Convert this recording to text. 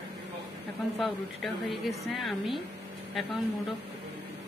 এখন পাউরুটিটা হয়ে গেছে। আমি এখন মুড়ো।